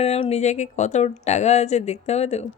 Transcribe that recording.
নিজেকে কত টাকা আছে দেখতে হবে তো।